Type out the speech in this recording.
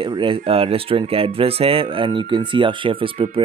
Restaurant का address है and you can see our chef is preparing.